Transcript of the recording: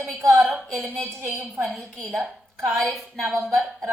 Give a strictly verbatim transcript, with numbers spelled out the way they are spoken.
മിക്കവാറും എലിമിനേറ്റ് ചെയ്യും final കീല. Kharif, November.